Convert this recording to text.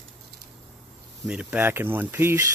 Made it back in one piece.